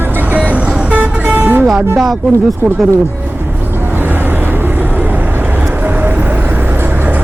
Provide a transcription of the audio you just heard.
ಈಗ ಅಡ್ಡ ಹಾಕೊಂಡು ಜ್ಯೂಸ್ ಕೊಡ್ತಾರೆ ಇವರು.